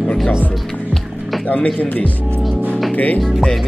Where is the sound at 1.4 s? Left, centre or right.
Left.